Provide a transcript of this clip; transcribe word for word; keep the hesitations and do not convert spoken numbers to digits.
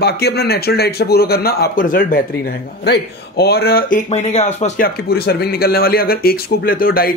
बाकी अपना natural diet से पूरा करना, आपको रिजल्ट बेहतरीन आएगा, राइट। और एक महीने के आसपास की आपकी पूरी सर्विंग निकलने वाली है। अगर एक स्कूप लेते हो डाइट।